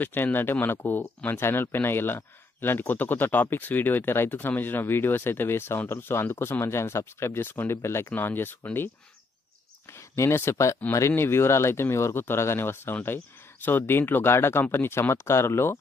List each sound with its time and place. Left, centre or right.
0.0 s speech: left
9.8 s speech: left